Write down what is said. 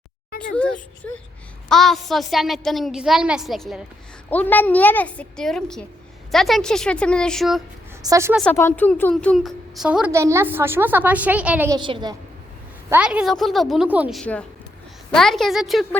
Sus, sus. Aa, sosyal medyanın güzel meslekleri. Oğlum ben niye meslek diyorum ki? Zaten keşfetimizde şu saçma sapan tung tung tung sahur denilen saçma sapan şey ele geçirdi. Ve herkes okulda bunu konuşuyor. Ve herkes de Türk.